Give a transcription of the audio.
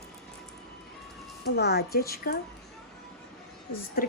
Платтячка з.